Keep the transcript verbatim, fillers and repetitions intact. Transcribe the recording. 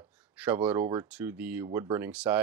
Shovel it over to the wood burning side.